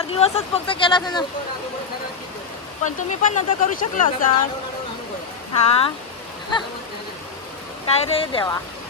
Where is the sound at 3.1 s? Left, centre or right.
Left.